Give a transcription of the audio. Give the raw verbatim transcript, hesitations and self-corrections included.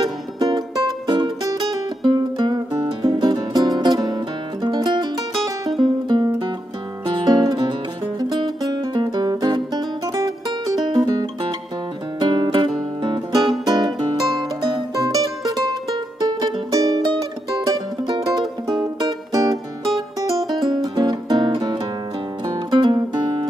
(no speech)